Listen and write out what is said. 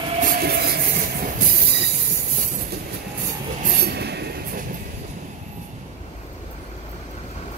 (no speech)